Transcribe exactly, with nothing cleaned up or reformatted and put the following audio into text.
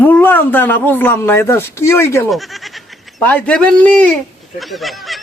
মূল্যায়ন দেয় না, বুঝলাম না এদেশ কি হয়ে গেল। ভাই দেবেননি?